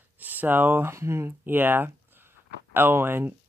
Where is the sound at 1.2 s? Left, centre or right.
Right.